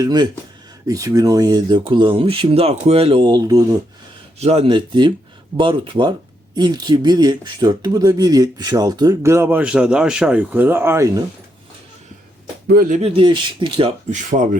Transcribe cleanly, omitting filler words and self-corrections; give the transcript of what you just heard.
20 2017'de kullanılmış. Şimdi Aquila olduğunu zannettiğim barut var. İlki 1.74'tü. Bu da 1.76. Gramajlar da aşağı yukarı aynı. Böyle bir değişiklik yapmış fabrika.